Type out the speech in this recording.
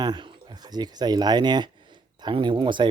สิใส่หลายแหน่ ถังหนึ่งผมก็ใส่